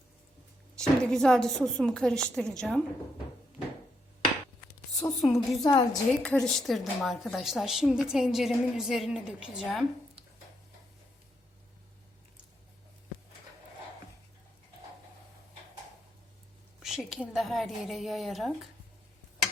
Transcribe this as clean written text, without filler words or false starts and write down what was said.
Şimdi güzelce sosumu karıştıracağım. Sosumu güzelce karıştırdım arkadaşlar. Şimdi tenceremin üzerine dökeceğim. Bu şekilde her yere yayarak.